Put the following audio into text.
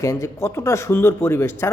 যে কতটা সুন্দর পরিবেশ।